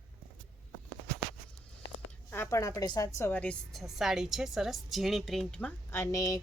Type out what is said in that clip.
આ પણ આપણે 700વાળી સાડી છે, સરસ ઝીણી પ્રિન્ટમાં અને.